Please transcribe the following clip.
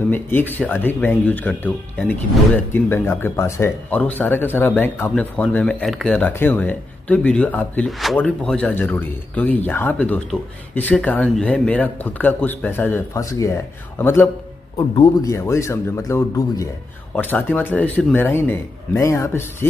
में एक से अधिक बैंक यूज करते हो, यानी कि 2 या 3 बैंक आपके पास है और वो सारा का सारा बैंक आपने फोन पे में ऐड कर रखे हुए हैं, तो ये वीडियो आपके लिए और भी बहुत ज़्यादा ज़रूरी है। क्योंकि यहाँ पे दोस्तों इसके कारण जो है मेरा खुद का कुछ पैसा जो है फंस गया है और मतलब वो डूब गया, वही समझो, मतलब वो डूब गया है। और साथ ही मतलब सिर्फ मेरा ही नहीं, मैं यहाँ पे।